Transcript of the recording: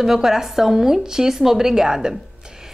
Meu coração, muitíssimo obrigada.